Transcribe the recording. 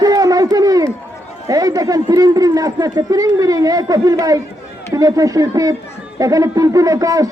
মাইসেনি। এই দেখেন তিরিং বিরিং নাচ নাচছে, তিরিং বিরিং। এই কপিল ভাই, তিনি হচ্ছেন শিল্পী। এখানে তিনটি নৌকা।